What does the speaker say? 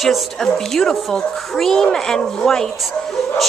Just a beautiful cream and white.